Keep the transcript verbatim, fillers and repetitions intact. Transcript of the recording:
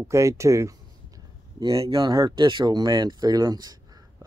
Okay, too. You ain't gonna hurt this old man's feelings.